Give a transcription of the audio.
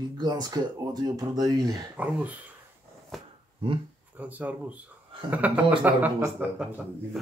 Гигантская, вот ее продавили. Арбуз. М? В конце арбуз. Можно арбуз, да. Можно.